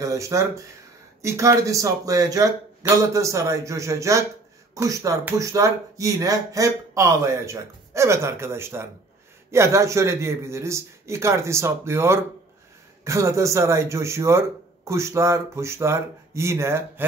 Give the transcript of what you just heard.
Arkadaşlar, Icardi saplayacak, Galatasaray coşacak, kuşlar puşlar yine hep ağlayacak. Evet arkadaşlar. Ya da şöyle diyebiliriz. Icardi saplıyor, Galatasaray coşuyor, kuşlar puşlar yine hep.